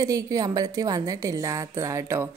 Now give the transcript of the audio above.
ശരിക്കും അമ്പലത്തിൽ വന്നിട്ടില്ലാത്തതാട്ടോ.